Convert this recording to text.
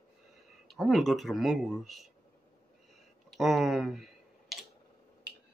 I want to go to the movies.